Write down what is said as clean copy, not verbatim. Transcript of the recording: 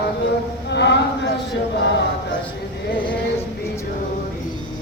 আকাশ বাতাস দেখবি যদি।